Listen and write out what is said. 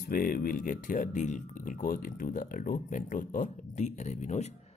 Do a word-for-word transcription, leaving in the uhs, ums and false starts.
Way we'll get here D glucose into the aldopentose or D-arabinose.